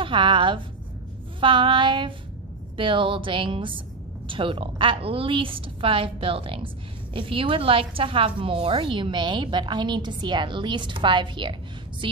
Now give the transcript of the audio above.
Have 5 buildings total, at least 5 buildings. If you would like to have more, you may, but I need to see at least 5 here. So